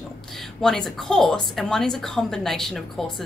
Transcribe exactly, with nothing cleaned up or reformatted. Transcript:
One is a course and one is a combination of courses.